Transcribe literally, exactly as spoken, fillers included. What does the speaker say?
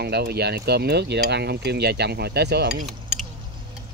Đâu bây giờ này cơm nước gì đâu ăn, không kêu già chồng hồi tới số ổng.